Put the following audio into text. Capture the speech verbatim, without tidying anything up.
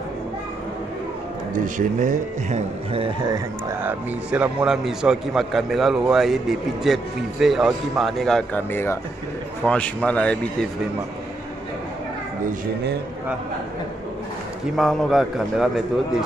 Déjeuner mise namona mise akima caméra lokola ye depuis jet privé, akima ne kaka caméra. Franchement, nayebi te vraiment. Déjeuner kimaka no kaka caméra, mais to.